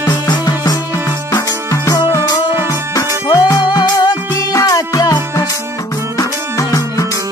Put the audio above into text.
हो किया क्या कसूर मैंने।